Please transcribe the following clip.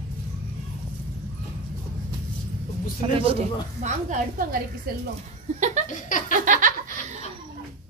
வாங்க அடுப்பங்கரைக்கு செல்லும்.